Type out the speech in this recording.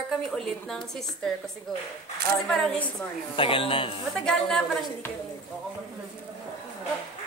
Kami ulit ng sister ko siguro. Kasi parang Tagal na. Matagal na, parang hindi kami.